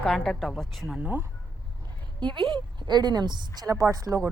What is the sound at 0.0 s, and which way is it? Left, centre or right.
Speech, centre.